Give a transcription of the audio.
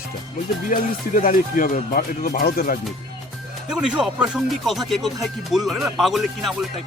বলছে 42 সিটে দাঁড়িয়ে কি হবে, এটা তো ভারতের রাজনীতি। দেখুন, এসব অপ্রাসঙ্গিক কথা, কে কোথায় কি বললো না, পাগলে কি না বলে তাই।